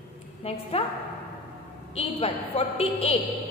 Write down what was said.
Next, eighth one, 48.